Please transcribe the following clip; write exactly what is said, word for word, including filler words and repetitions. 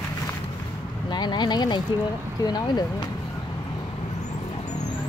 Nãy nãy nãy cái này chưa chưa nói được.